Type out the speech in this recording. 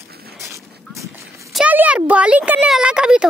चल यार, बॉलिंग करने वाला कभी तो।